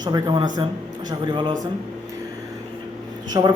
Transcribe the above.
সবাই কেমন আছেন? আশা করি ভালো আছেন। সবার।